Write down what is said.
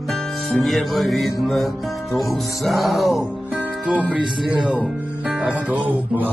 С неба видно, кто устал, кто присел, а кто упал.